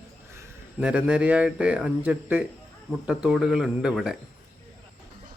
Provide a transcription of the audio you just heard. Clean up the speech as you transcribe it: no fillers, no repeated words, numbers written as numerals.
നിരനിരയായിട്ട് 5-8 മുട്ടത്തോടുകളുണ്ട് ഇവിടെ.